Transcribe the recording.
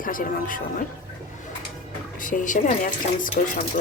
খাসির মাংস আমার, সেই হিসেবে আমি 1 চামচ করে সবগুলো।